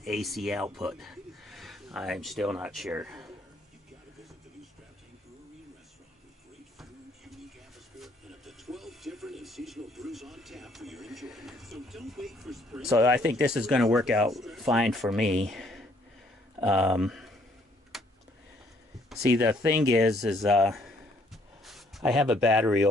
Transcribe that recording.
AC output. I'm still not sure. So I think this is going to work out fine for me. See, the thing is I have a battery.